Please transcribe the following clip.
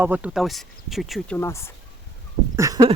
Тут ось чуть-чуть у нас.